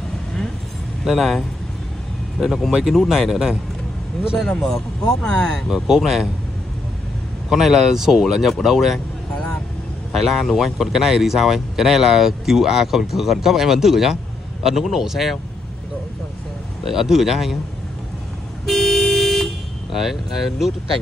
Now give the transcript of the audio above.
Ừ. Đây này. Đây nó có mấy cái nút này nữa này. Nút đây là mở cốp này. Mở cốp này. Con này là sổ là nhập ở đâu đây anh? Thái Lan. Thái Lan đúng không anh? Còn cái này thì sao anh? Cái này là cứu khẩn cấp, em ấn thử nhá. Ấn nó có nổ xe không? Đấy, ấn thử nhá anh nhá. Đấy, nút cảnh.